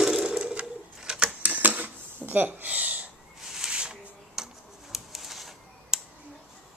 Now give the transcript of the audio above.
This.